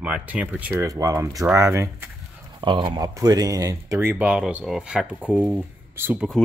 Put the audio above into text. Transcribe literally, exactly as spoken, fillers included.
My temperatures while I'm driving. Um, I put in three bottles of Hypercool Super Cool.